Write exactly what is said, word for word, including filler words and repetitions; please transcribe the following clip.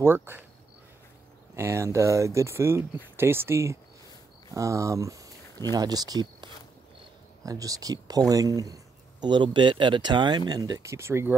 Work and uh, good food, tasty. Um, you know, I just keep I just keep pulling a little bit at a time, and it keeps regrowing.